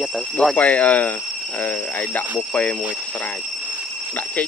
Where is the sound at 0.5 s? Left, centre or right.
Left.